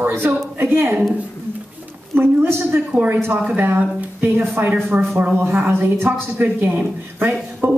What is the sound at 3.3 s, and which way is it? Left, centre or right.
Speech, right.